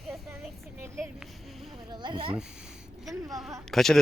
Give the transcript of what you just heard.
Göstermek için ellerimi sürdüm oralara. Değil mi baba? Kaç adet?